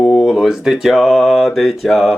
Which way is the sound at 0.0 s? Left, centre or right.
Centre.